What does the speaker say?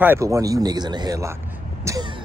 Probably put one of you niggas in a headlock.